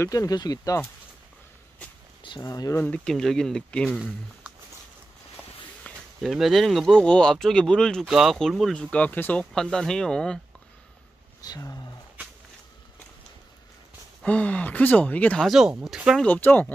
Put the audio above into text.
10개는 계속 있다. 자, 요런 느낌적인 느낌. 열매 되는 거 보고 앞쪽에 물을 줄까 골물을 줄까 계속 판단해요. 자, 그죠? 이게 다죠? 뭐 특별한 게 없죠?